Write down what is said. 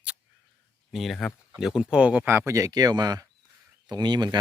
นี่นะครับ เดี๋ยวคุณพ่อก็พาพ่อใหญ่แก้วมา ตรงนี้เหมือนกัน